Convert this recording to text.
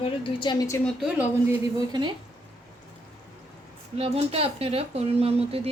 এবারে 2 চামচের মতো লবণ দিয়ে দিব এখানে। লবণটা আপনারা পরিমাণ মতো দিয়ে।